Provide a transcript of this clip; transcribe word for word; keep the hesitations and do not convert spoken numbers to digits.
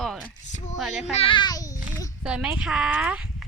สวยไหม สวยไหมคะ?